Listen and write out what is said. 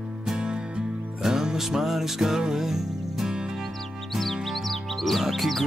And the smiling ring, lucky.